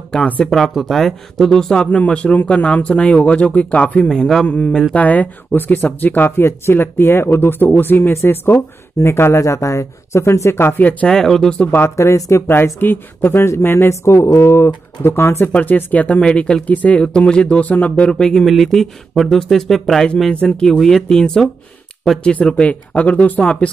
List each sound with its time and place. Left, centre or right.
0.5 s a man's voice: centre; by 4.1 s left
4.1 s speech: centre
4.5 s a man's voice: left
8.1 s speech: left
10.8 s a man's voice: left
11.1 s speech: centre
12.0 s speech: left
12.8 s speech: left
15.5 s a man's voice: left
16.2 s a man's voice: centre
18.1 s speech: centre
20.2 s a man's voice: centre